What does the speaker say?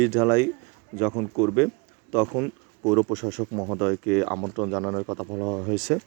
ঢালাই যখন করবে তখন পৌর প্রশাসক মহোদয়কে আমন্ত্রণ জানানোর কথা বলা হয়েছে।